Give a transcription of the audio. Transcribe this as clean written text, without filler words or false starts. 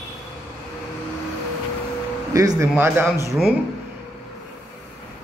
This is the madam's room.